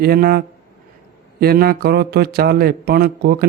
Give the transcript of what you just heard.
એ ના કરો તો ચાલે, પણ કોકની.